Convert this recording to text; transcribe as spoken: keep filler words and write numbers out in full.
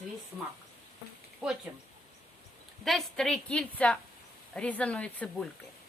Свій смак. Потім десь три кільця різаної цибульки.